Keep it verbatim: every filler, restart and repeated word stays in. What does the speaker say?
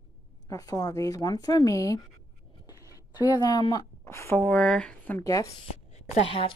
Got four of these. One for me. Three of them for some gifts. 'Cause I have